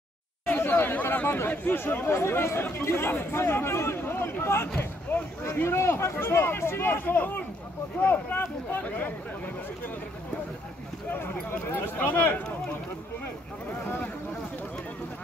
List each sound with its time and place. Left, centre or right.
0.5 s speech: left
2.1 s speech: left
11.6 s speech: left
13.7 s speech: left